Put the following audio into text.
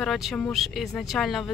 Короче, муж изначально.